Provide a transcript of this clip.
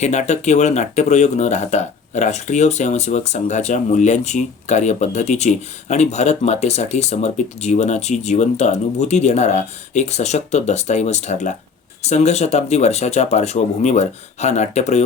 हे नाटक केवळ नाट्यप्रयोग न राहता राष्ट्रीय स्वयंसेवक संघाच्या मूल्यांची, कार्यपद्धतीची आणि भारत मातेसाठी समर्पित जीवनाची जिवंत अनुभूती देणारा एक सशक्त दस्तऐवज ठरला. संघ शताब्दी वर्षाच्या पार्श्वभूमीवर हा नाट्यप्रयोग.